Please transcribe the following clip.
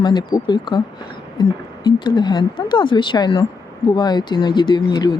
У мене публіка інтелігентна. Да, звичайно, бувають іноді дивні люди.